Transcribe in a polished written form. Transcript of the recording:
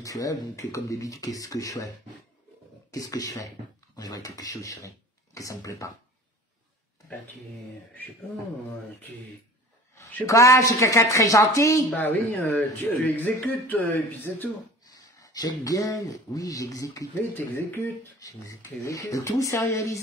Donc comme d'habitude, qu'est-ce que je fais? Qu'est-ce que je fais quand je vois quelque chose, chérie, que ça me plaît pas? Bah tu... Je sais pas, tu... Je sais pas. Quoi? Je suis quelqu'un de très gentil? Bah oui, tu exécutes, et puis c'est tout. Je gueule, oui, j'exécute. Oui, t'exécutes. J'exécute. Donc tout ça réalisé.